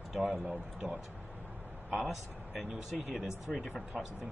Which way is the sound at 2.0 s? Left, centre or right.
Centre.